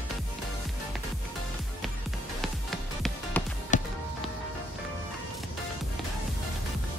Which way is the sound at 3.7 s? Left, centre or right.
Left.